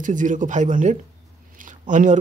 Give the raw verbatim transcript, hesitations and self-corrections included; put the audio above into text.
जिरोको five hundred. अनि अर्को।